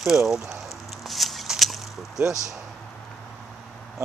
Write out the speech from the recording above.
Filled with this.